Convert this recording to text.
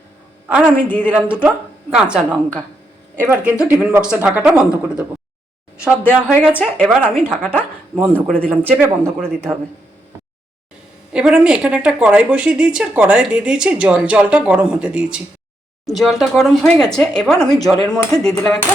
আর আমি দিয়ে দিলাম দুটো কাঁচা লঙ্কা। এবার কিন্তু টিফিন বক্সের ঢাকাটা বন্ধ করে দেবো। সব দেওয়া হয়ে গেছে। এবার আমি ঢাকাটা বন্ধ করে দিলাম, চেপে বন্ধ করে দিতে হবে। এবার আমি এখানে একটা কড়াই বসিয়ে দিয়েছি, আর কড়াইয়ে দিয়ে দিয়েছি জল। জলটা গরম হতে দিয়েছি। জলটা গরম হয়ে গেছে। এবার আমি জলের মধ্যে দিয়ে দিলাম একটা